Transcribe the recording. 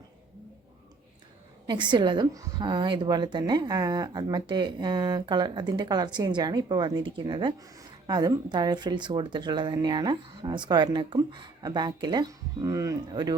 Next ഉള്ളതും ഇതുപോലെ തന്നെ മറ്റേ കളർ, അതിന്റെ കളർ ചേഞ്ചാണ് ഇപ്പോൾ വന്നിരിക്കുന്നത്. അതും താഴെ ഫ്രിൽസ് കൊടുത്തിട്ടുള്ളത് തന്നെയാണ്. സ്ക്വയർ നെക്കും ബാക്കിൽ ഒരു